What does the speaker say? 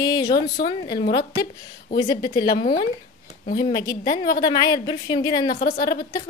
وجونسون المرطب وزبده الليمون مهمة جدا. واخده معايا ال perfume دي لأن خلاص قربت تخلص.